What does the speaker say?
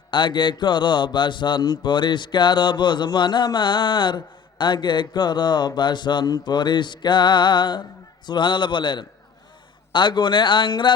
আগে কর বাসন পরিষ্কার, বোঝ মন আমার, আগে কর বাসন পরিষ্কার। সুবহানাল্লাহ বলেন। আগুনে আংরা।